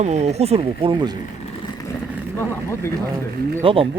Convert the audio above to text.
뭐 호수를 못 보는 거지. 난 안 봐도 되긴 한데. 나도 안.